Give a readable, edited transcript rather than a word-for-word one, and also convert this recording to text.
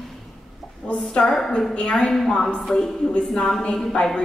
We'll start with Aaron Wamsley, who was nominated by